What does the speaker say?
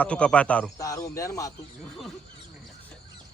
માથું કપાય તારું. તારું અમને માથું.